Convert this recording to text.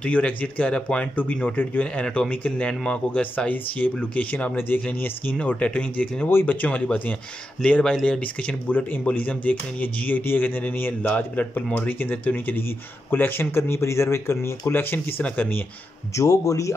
Entry और exit क्या रहा है, point to be noted जो है एनाटॉमिकल लैंडमार्क हो गया, size shape location आपने देख लेनी है, स्किन और टैटूइंग देख लेनी है, वही बच्चों वाली बातें हैं। Layer by layer discussion, bullet embolism देख लेनी है, GIT के अंदर लेनी है, large blood pulmonary के अंदर तो नहीं चलेगी। कलेक्शन करनी है, प्रिजर्व करनी है। कलेक्शन किस तरह करनी है, जो गोली।